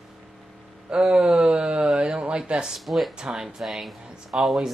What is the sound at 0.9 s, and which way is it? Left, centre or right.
Speech, right.